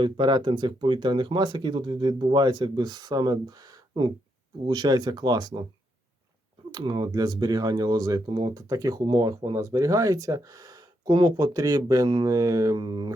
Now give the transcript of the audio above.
Перетин цих повітряних мас, який тут відбувається, якби саме, ну, виходить класно, ну, для зберігання лози. Тому от в таких умовах вона зберігається. Кому потрібен